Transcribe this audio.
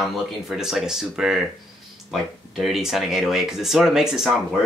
I'm looking for just like a super like dirty sounding 808, because it sort of makes it sound worse.